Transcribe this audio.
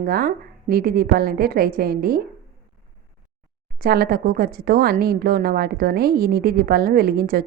నీటి దీపాలను అయితే ట్రై చేయండి. చాలా తక్కువ ఖర్చుతో అన్ని ఇంట్లో ఉన్న వాటితోనే ఈ నీటి దీపాలను వెలిగించవచ్చు.